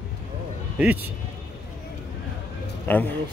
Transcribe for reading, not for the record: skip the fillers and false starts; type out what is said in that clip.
Hichi.